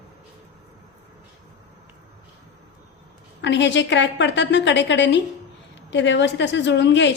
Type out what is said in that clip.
आणि हे जे क्रॅक पडतात ना कडेकडेनी ते व्यवस्थित असे जुळून घ्यायचे.